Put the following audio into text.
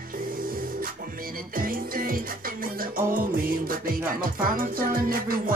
One minute they say that they miss the old me, but they got no problem telling everyone.